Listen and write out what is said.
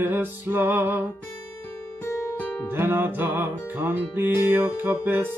Slag. Denna dag kan bli och.